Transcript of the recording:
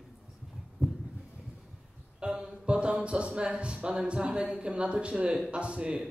Potom, co jsme s panem Zahradníkem natočili asi